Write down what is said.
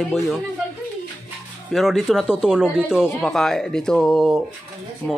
Boy, oh. Pero dito natutulog, dito kumakain, dito.